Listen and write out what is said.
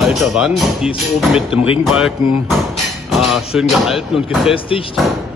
Alter Wand, die ist oben mit dem Ringbalken schön gehalten und gefestigt.